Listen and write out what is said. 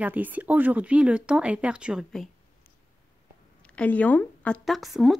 Regardez ici, aujourd'hui le temps est perturbé. اليوم الطقس.